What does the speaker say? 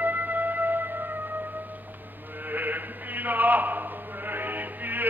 Le minacce.